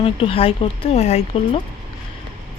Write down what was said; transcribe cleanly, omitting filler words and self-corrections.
একটু হাই করতে, ও হাই করলো।